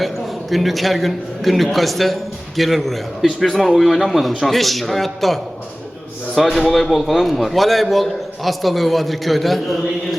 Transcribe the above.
Günlük her gün günlük gazete gelir buraya. Hiçbir zaman oyun oynanmadı mı şans Hiç oyunları? hayatta. Sadece voleybol falan mı var? Voleybol hastalığı vardır köyde.